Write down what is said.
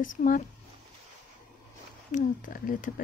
This much, not a little bit.